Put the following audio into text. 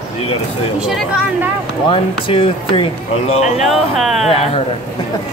You got to say aloha. You should have gone that one. 1, 2, 3. Aloha. Aloha. Yeah, I heard it.